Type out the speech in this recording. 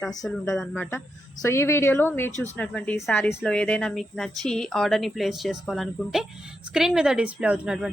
అస్సలు ఉండదన్నమాట. సో ఈ వీడియోలో మీరు చూసినటువంటి శారీస్లో ఏదైనా మీకు నచ్చి ఆర్డర్ని ప్లేస్ చేసుకోవాలనుకుంటే స్క్రీన్ మీద డిస్ప్లే అవుతున్నటువంటి